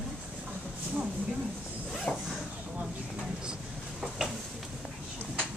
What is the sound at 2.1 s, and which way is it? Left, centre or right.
Speech, left.